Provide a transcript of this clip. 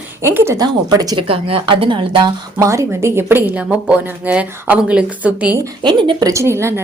என்கிட்ட தான் ஒப்படைச்சிருக்காங்க. அதனால தான் மாறி வந்து எப்படி இல்லாம போனாங்க, அவங்களுக்கு சுத்தி என்னென்ன பிரச்சனை எல்லாம்.